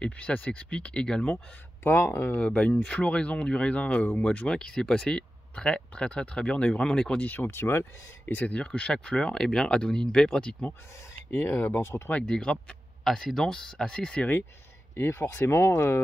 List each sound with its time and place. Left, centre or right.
0.0 s speech: left
2.0 s speech: left
2.3 s speech: centre
7.2 s speech: left
8.5 s speech: left
11.2 s speech: left
12.1 s speech: left
13.0 s speech: centre
15.1 s speech: left